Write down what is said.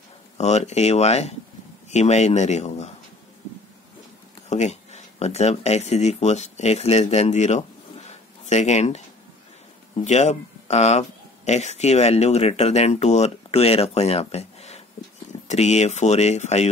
और ay imaginary होगा। Okay, मतलब x is equal x less than 0। Second, जब आप x की value greater than 2 और 2a रखो, यहाँ पे 3a 4a 5।